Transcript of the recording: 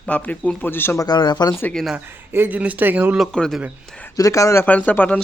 বা আপনি কোন পজিশন বা কারো রেফারেন্সে কিনা, এই জিনিসটা এখানে উল্লেখ করে দেবে। যদি কারো রেফারেন্সে পাঠান।